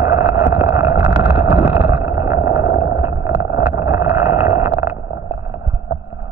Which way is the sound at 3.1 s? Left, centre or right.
Left.